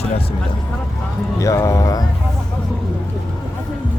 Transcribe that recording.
지났습니다. 이야.